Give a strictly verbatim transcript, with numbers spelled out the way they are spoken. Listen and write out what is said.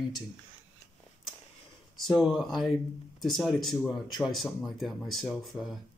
Painting. So I decided to uh, try something like that myself. Uh,